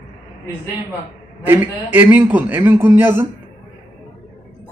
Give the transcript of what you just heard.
İzleyin bak. Nerede? Emin Kun. Emin Kun yazın.